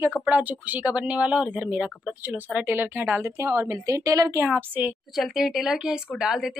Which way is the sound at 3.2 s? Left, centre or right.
Right.